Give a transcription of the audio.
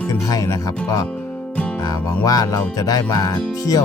ขึ้นให้นะครับ ก็ หวังว่าเราจะได้มาเที่ยว